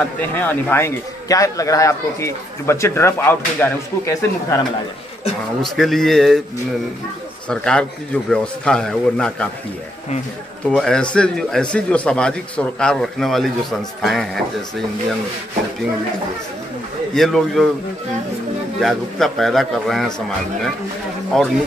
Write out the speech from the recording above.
आते हैं और निभाएंगे। क्या लग रहा है आपको कि जो बच्चे ड्रॉप आउट हो जा रहे हैं उसको कैसे मुख्यधारा में लाया जाए? हाँ, उसके लिए सरकार की जो व्यवस्था है वो नाकाफी है। तो ऐसी जो सामाजिक सरोकार रखने वाली जो संस्थाएं हैं, जैसे Indian helping league जैसी, ये लोग जो जागरूकता पैदा कर रहे हैं समाज में और।